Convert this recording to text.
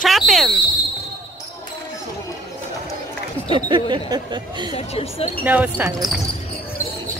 Trap him! Is that your son? No, it's Tyler.